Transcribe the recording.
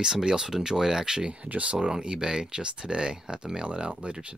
Somebody else would enjoy it, actually. I just sold it on eBay just today. I have to mail it out later today.